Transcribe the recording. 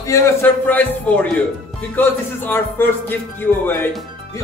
We have a surprise for you. Because this is our first gift giveaway, we